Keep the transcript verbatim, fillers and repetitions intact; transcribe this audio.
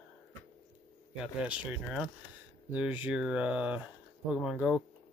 Got that straightened around. There's your uh, Pokemon Go.